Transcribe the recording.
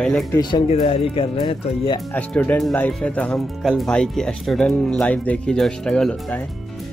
Electrician की तैयारी कर रहे हैं। तो ये स्टूडेंट लाइफ है। तो हम कल भाई की स्टूडेंट लाइफ देखी जो स्ट्रगल होता है।